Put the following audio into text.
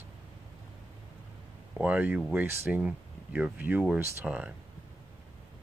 Why are you wasting your viewers' time?